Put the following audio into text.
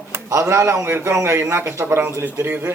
அதனால அவங்க இருக்கிறவங்க என்ன கஷ்டப்படுறாங்கன்னு சொல்லி தெரியுது.